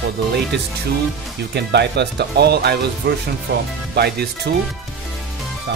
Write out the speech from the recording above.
For the latest tool, you can bypass the all iOS version by this tool. So